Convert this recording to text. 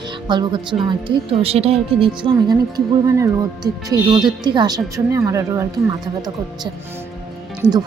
গল্প করছিলাম আর কি। তো সেটাই আর কি দেখছিলাম এখানে কী পরিমাণে রোদ দিচ্ছে। এই রোদের থেকে আসার জন্যে আমার আরও আর কি মাথা ব্যথা করছে।